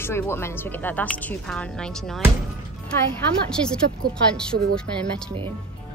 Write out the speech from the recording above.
Strawberry watermelons, we get that. That's £2.99. Hi, how much is the tropical punch strawberry watermelon Metamoon?